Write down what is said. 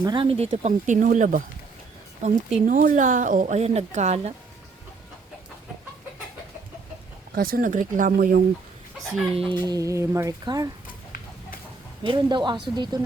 Marami dito pang tinola ba? Pang tinola. O, ayan, nagkalat. Kaso nagreklamo yung si Maricar. Meron daw aso dito.